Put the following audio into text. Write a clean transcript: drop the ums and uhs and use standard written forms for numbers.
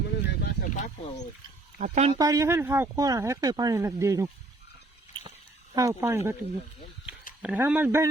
પાછા પાકવા હોય. આ ત્રણ પારી હે ને, હાવ કોરા હે, કઈ પાણી નથી દેતું, હાવ પાણી ઘટી ગયું. અને આમાં ભાઈ.